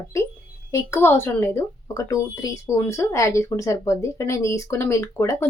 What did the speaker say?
ఎక్కువ అవసరం లేదు, ఒక 2-3 స్పూన్స్ యాడ్ చేసుకుంటే సరిపోద్ది. ఇక్కడ నేను తీసుకున్న మిల్క్ కూడా కొంచెం.